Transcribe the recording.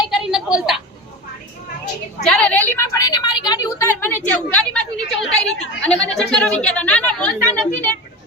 કરી નથી બોલતા. જ્યારે રેલીમાં પણ એને મારી ગાડી ઉતાર, મને જે ગાડીમાંથી નીચે ઉતારી હતી અને મને ચક્કર આવી ગયા હતા. ના ના, બોલતા નથી ને.